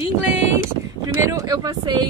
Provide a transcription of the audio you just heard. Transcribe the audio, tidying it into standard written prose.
Inglês. Primeiro eu passei.